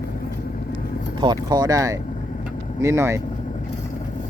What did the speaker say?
ถอดคอได้ นิดหน่อย